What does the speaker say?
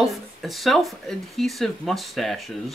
Self-adhesive mustaches.